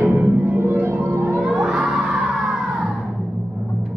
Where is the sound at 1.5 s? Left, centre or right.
Centre.